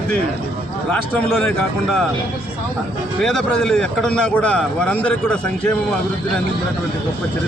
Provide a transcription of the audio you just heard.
రాష్ట్రంలోనే కాకుండా పేద ప్రజలు ఎక్కడున్నా కూడా వారందరికీ కూడా సంక్షేమం, అభివృద్ధిని అందించినటువంటి గొప్ప చరిత్ర.